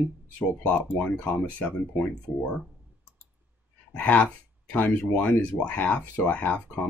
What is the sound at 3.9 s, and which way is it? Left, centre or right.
Speech, left.